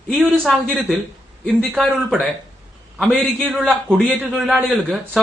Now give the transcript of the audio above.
ഈ ഒരു സാഹചര്യത്തിൽ ഇന്ത്യക്കാരുൾപ്പെടെ അമേരിക്കയിലുള്ള കുടിയേറ്റ തൊഴിലാളികൾക്ക്